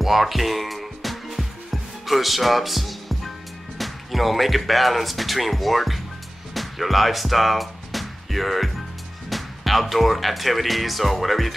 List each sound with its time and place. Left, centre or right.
0.0 s music: centre
3.7 s speech: centre